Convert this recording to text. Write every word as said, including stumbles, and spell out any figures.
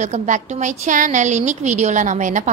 Welcome back to my channel. இன்னைக்கு வீடியோவில் நம்ம என்ன.